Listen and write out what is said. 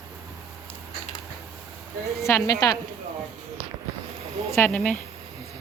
สั่นไหมตัด สั่นได้ไหม?